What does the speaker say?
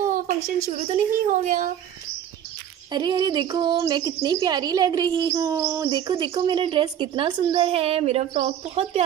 Function शुरू तो नहीं हो गया? अरे अरे देखो मैं कितनी प्यारी लग रही हूँ। देखो देखो मेरा ड्रेस कितना सुंदर है, मेरा फ्रॉक बहुत प्यारा।